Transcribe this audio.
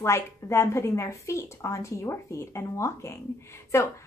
Like them putting their feet onto your feet and walking. So